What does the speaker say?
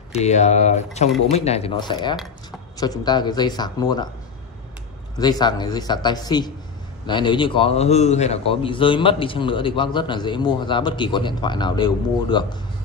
Thì trong cái bộ mic này thì nó sẽ cho chúng ta cái dây sạc luôn ạ. Dây sạc này dây sạc Type C. Đấy, nếu như có hư hay là có bị rơi mất đi chăng nữa thì các bác rất là dễ mua ra, bất kỳ có điện thoại nào đều mua được.